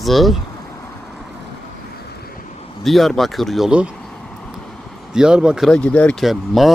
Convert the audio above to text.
Diyarbakır yolu. Diyarbakır'a giderken.